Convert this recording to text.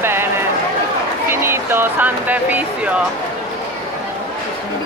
Bene, finito Sant'Efisio.